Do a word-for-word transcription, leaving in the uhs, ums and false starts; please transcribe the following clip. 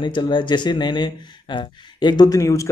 नहीं चल रहा है। जैसे नए नए एक दो दिन यूज।